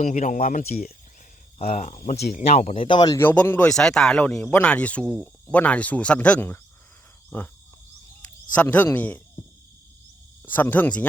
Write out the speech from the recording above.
งพี่น้องว่ามันสิยาวปานใด แต่ว่าเหลียวเบิ่งด้วยสายตาแล้วนี่ บ่น่าสิสู้ชั้นเทิง ชั้นเทิงนี่ ชั้นเทิงสิ